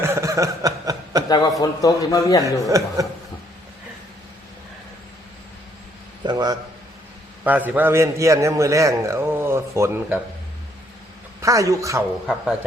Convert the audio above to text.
จักว่าฝนตกสิมาเวียนอยู่ จั่งว่า ว่าสิมาเวียนเทียนยามมื้อแลง โอ้ ฝนกับพายุเข้าครับพระอาจ